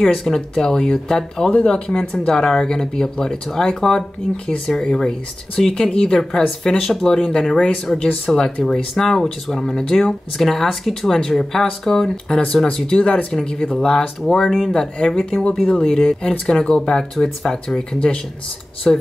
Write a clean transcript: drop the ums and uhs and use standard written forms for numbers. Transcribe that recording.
Here it's going to tell you that all the documents and data are going to be uploaded to iCloud in case they're erased. So you can either press finish uploading then erase, or just select erase now, which is what I'm going to do. It's going to ask you to enter your passcode, and as soon as you do that, it's going to give you the last warning that everything will be deleted and it's going to go back to its factory conditions. So if